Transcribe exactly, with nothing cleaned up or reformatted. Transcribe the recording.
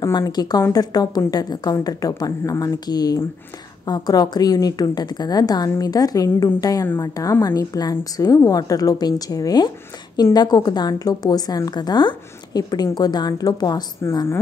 మనకి counter top ఉంటుంది, counter top అంటున్నా, మనకి క్రాకరీ యూనిట్ ఉంటుంది కదా, దాని మీద రెండు ఉంటాయి అన్నమాట మనీ ప్లాంట్స్ వాటర్లో పెంచేవే. ఇందాక ఒక దాంట్లో పోసాను కదా, ఇప్పుడు ఇంకో దాంట్లో పోస్తున్నాను.